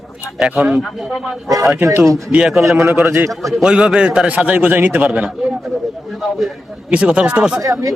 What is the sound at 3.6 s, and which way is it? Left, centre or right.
A man's voice, centre.